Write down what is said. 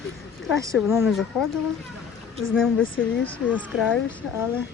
Краще воно не заходило, з ним веселіше, яскравіше, але.